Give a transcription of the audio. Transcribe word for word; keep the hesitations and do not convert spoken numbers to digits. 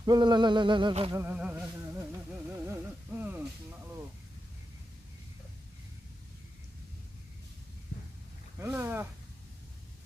Hmm, kena lo. Alah.